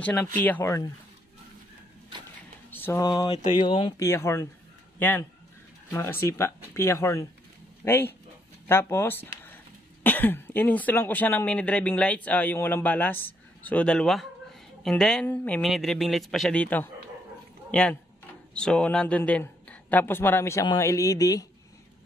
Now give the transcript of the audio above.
Siya ng Pia horn. So, ito yung Pia horn. Yan. Mga kasipa, Pia horn. Okay. Tapos, in-installan ko siya ng mini driving lights, yung walang balas. So, dalawa. And then, may mini driving lights pa siya dito. Yan. So, nandun din. Tapos, marami siyang mga LED.